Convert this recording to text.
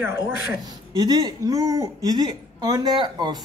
Are orphans. Il dit, nous, il dit, on est.